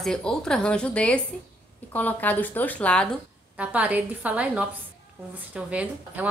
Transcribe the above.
Fazer outro arranjo desse e colocar dos dois lados da parede de Phalaenopsis. Como vocês estão vendo, é uma